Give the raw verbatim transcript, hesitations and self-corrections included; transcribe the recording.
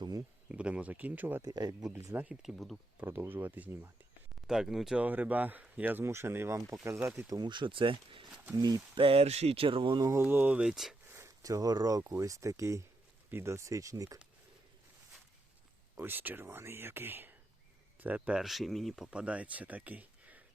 Тому будемо закінчувати, а як будуть знахідки, буду продовжувати знімати. Так, ну цього гриба я змушений вам показати, тому що це мій перший червоноголовець цього року. Ось такий підосичник. Ось червоний який. Це перший мені попадається такий.